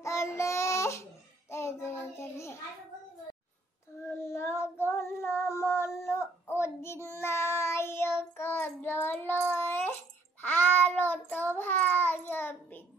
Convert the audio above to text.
তলে। গণ মন অধিনায়ক দলয় ভারত ভাগ্য।